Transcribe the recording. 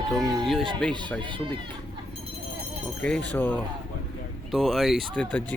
Itong US base sa Subic. Okay, so ito ay strategic.